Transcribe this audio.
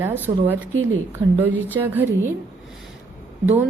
सुरुवात केली. खंडोजीच्या घरी दोन.